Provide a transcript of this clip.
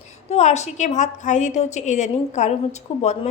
তো আরশিকে ভাত খাইয়ে দিতে হচ্ছে ইদানিং, কারণ হচ্ছে খুব বদমাইশ।